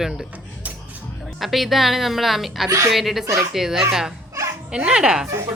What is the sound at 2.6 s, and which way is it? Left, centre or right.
Speech, right.